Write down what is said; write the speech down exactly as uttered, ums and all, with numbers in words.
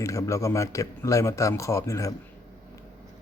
นี่ครับเราก็มาเก็บไล่มาตามขอบนี่แหละครับ